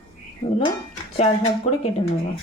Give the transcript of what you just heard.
এগুলো চার ভাগ করে কেটে নেব।